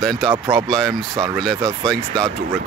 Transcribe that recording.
Dental problems and related things that.